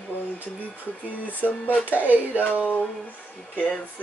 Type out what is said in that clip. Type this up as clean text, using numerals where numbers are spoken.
I'm going to be cooking some potatoes. You can't see.